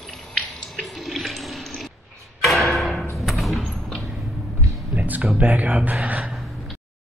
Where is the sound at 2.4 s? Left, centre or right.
Centre.